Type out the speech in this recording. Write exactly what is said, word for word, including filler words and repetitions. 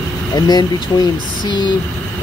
And then between C